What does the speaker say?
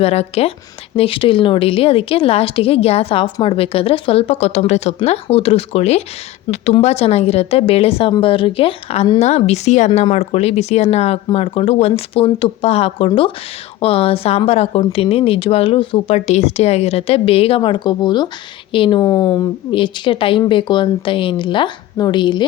ಬರೋಕ್ಕೆ. ನೆಕ್ಸ್ಟ್ ಇಲ್ಲಿ ನೋಡಿ, ಇಲ್ಲಿ ಅದಕ್ಕೆ ಲಾಸ್ಟಿಗೆ ಗ್ಯಾಸ್ ಆಫ್ ಮಾಡಬೇಕಾದ್ರೆ ಸ್ವಲ್ಪ ಕೊತ್ತಂಬರಿ ಸೊಪ್ಪನ್ನ ಉದುರಿಸ್ಕೊಳ್ಳಿ. ತುಂಬ ಚೆನ್ನಾಗಿರುತ್ತೆ. ಬೇಳೆ ಸಾಂಬಾರಿಗೆ ಅನ್ನ, ಬಿಸಿ ಅನ್ನ ಮಾಡ್ಕೊಳ್ಳಿ. ಬಿಸಿ ಅನ್ನ ಮಾಡಿಕೊಂಡು ಒಂದು ಸ್ಪೂನ್ ತುಪ್ಪ ಹಾಕ್ಕೊಂಡು ಸಾಂಬಾರು ಹಾಕ್ಕೊಂಡು ತಿನ್ನಿ. ನಿಜವಾಗ್ಲೂ ಸೂಪರ್ ಟೇಸ್ಟಿಯಾಗಿರುತ್ತೆ. ಬೇಗ ಮಾಡ್ಕೋಬೋದು, ಏನು ಹೆಚ್ಚಿಗೆ ಟೈಮ್ ಬೇಕು ಅಂತ ಏನಿಲ್ಲ. ನೋಡಿ ಇಲ್ಲಿ.